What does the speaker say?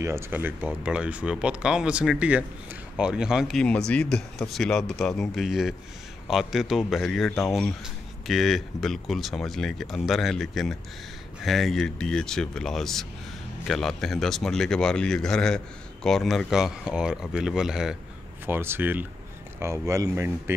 आजकल एक बहुत बड़ा इशू है। बहुत काम विसिनिटी है। और यहाँ की मज़ीद तफसीलात बता दूँ कि ये आते तो बहरिया टाउन के बिल्कुल समझ लें कि अंदर हैं, लेकिन हैं ये DHA villas कहलाते हैं। 10 मरले के बारे ये घर है कॉर्नर का और अवेलेबल है for sale, well maintain.